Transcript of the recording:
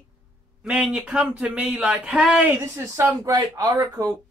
Man, you come to me like, hey, this is some great oracle.